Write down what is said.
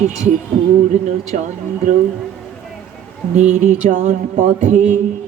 এসেছে পূর্ণচন্দ্র নির্জন পথে।